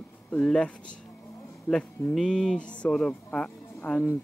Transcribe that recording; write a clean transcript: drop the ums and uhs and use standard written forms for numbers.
Left knee sort of, and.